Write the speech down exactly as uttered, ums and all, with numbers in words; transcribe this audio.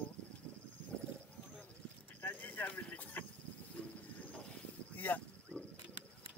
Iya.